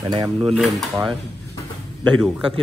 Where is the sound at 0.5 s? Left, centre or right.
Centre.